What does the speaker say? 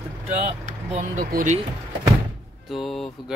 এটা বন্ধ করি। তো।